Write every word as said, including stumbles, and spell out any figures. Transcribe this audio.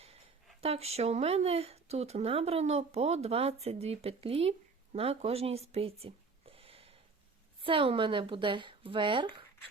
Так що у мене тут набрано по двадцять дві петлі на кожній спиці. Це у мене буде верх.